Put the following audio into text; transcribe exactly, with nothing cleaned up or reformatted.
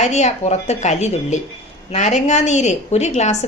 ഭാര്യ പുറത്ത് കലിതുള്ളി. നാരങ്ങാനീര് ഒരു ഗ്ലാസ്.